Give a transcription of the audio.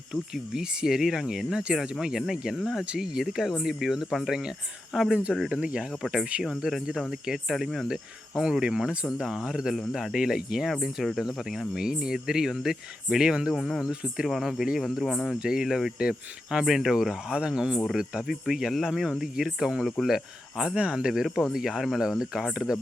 தூக்கி வீசி எறிகிறாங்க. என்னாச்சு ராஜம்மா, என்னாச்சு, எதுக்காக வந்து இப்படி வந்து பண்ணுறீங்க அப்படின்னு சொல்லிட்டு வந்து ஏகப்பட்ட விஷயம் வந்து ரஞ்சிதா வந்து கேட்டாலுமே வந்து அவங்களுடைய மனசு வந்து ஆறுதல் வந்து அடையலை. ஏன் அப்படின்னு சொல்லிட்டு வந்து பார்த்திங்கன்னா, மெயின் எதிரி வந்து வெளியே வந்து இன்னும் வந்து சுற்றிடுவானோ, வெளியே வந்துடுவானோ ஜெயிலை விட்டு அப்படின்ற ஒரு ஆதங்கம், ஒரு தவிப்பு எல்லாமே வந்து இருக்குது அவங்களுக்குள்ள. அதை அந்த வெறுப்பை வந்து யார் மேலே வந்து காட்டுறது?